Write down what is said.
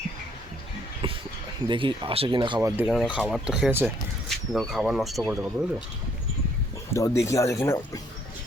দেখি আসে কিনা খাবার দিকে, কেননা খাবার তো খেয়েছে, খাবার নষ্ট করে দেবো, বুঝেছো তো? দেখি আসে কিনা।